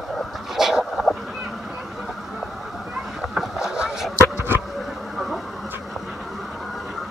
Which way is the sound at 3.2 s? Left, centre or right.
Centre.